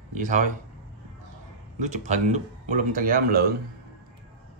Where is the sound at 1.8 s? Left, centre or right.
Centre.